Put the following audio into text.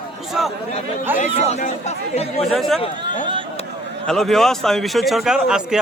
Hello viewers, আমি বিশ্বজিৎ সরকার। আজকে।